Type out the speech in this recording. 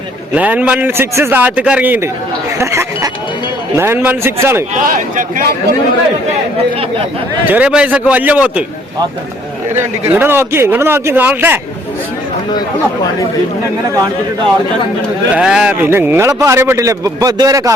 916 താഴത്തേക്ക് ഇറങ്ങിയിട്ടുണ്ട്. 916 ആണ്. ചെറിയ പൈസക്ക് വലിയ പോത്ത്. ഇങ്ങോട്ട് നോക്കി, ഇങ്ങോട്ട് നോക്കി കാണട്ടെ. പിന്നെ നിങ്ങളിപ്പോ അറിയപ്പെട്ടില്ല. ഇപ്പൊ ഇതുവരെ.